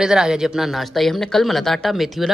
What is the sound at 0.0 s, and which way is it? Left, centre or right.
Speech, centre.